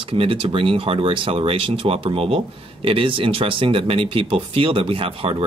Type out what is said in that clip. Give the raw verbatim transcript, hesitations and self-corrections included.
Committed to bringing hardware acceleration to Opera Mobile. It is interesting that many people feel that we have hardware.